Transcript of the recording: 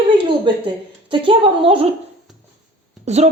Ви любите, таке вам можуть зробити.